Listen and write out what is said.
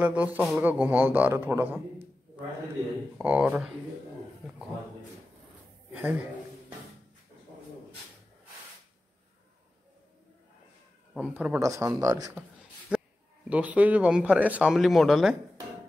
दोस्तों हल्का घुमावदार है थोड़ा सा, और देखो है बम्पर बड़ा शानदार इसका। दोस्तों ये जो बम्पर है शामली मॉडल है।